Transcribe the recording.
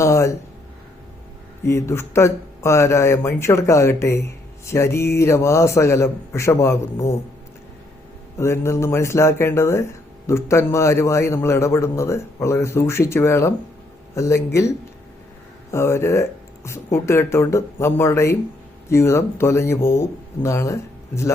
എന്നാൽ ഈ ദുഷ്ടന്മാരായ മനുഷ്യർക്കാകട്ടെ ശരീരമാസകലം വിഷമാകുന്നു. അതിൽ നിന്ന് മനസ്സിലാക്കേണ്ടത്, ദുഷ്ടന്മാരുമായി നമ്മൾ ഇടപെടുന്നത് വളരെ സൂക്ഷിച്ചു വേണം. അല്ലെങ്കിൽ അവരെ കൂട്ടുകെട്ടുകൊണ്ട് നമ്മളുടെയും ജീവിതം തൊലഞ്ഞു പോവും എന്നാണ്.